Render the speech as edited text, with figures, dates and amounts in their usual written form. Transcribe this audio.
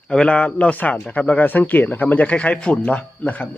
เวลาเราสาดนะครับเราก็สังเกตนะครับ มันจะคล้ายๆฝุ่นเนาะนะครับ